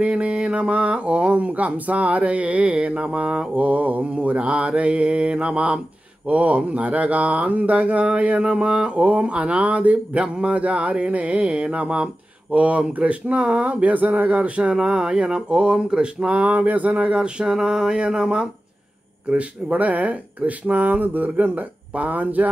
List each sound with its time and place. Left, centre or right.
0.0 s mantra: right
3.5 s mantra: right; by 18.0 s centre
18.0 s speech: centre
19.2 s speech: right